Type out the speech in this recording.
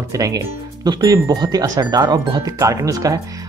रहेंगे। दोस्तों ये बहुत ही असरदार और बहुत ही कारगर नुस्खा है।